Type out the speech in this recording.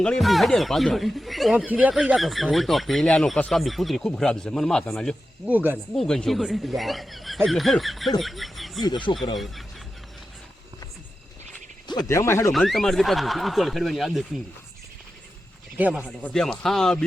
ગળી બી હેડે પાદરા. ઓમથી નીકળી જાતો. હું તો પેલાનો કસકાબી કૂતરી ખૂબ ખરાબ છે, મને માતાના લ્યો. ગોગાના. ગોગન છો. હેડો હેડો હેડો, બીજું તો શું કરાવે? ધેમાં હેડો, મન તમારી પાછું ઉતળ હેડવાની આદત નથી. તેમાં હાડો. ધેમાં હા.